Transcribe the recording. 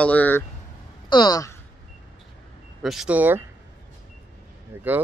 Restore. There you go.